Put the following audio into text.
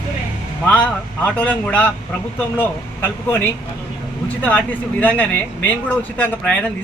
మా ఆటోలను కూడా ప్రభుత్వంలో కలుపుకొని ఉచిత ఆర్టీసీ విధంగానే మేము కూడా ఉచితంగా ప్రయాణం.